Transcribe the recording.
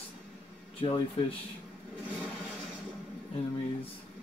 Jellyfish enemies.